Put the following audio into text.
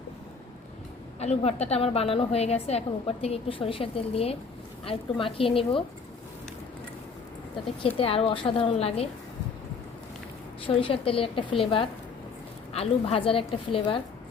আলু ভর্তাটা আমার বানানো হয়ে গেছে। এখন উপর থেকে একটু সরিষার তেল দিয়ে আর একটু মাখিয়ে নিব, তাতে খেতে আরও অসাধারণ লাগে। সরিষার তেলের একটা ফ্লেভার, আলু ভাজার একটা ফ্লেভার।